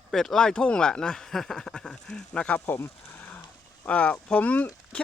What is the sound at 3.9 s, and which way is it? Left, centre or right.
Speech, left.